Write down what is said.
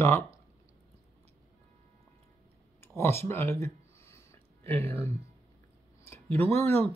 That awesome egg, and you really don't.